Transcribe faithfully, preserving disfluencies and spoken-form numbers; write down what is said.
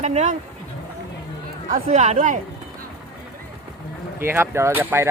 ป๊บนึง เอาเสื้อด้วย โอเคครับ เดี๋ยวเราจะไป